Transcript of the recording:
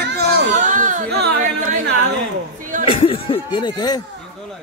No, no hay nada. ¿Tiene qué?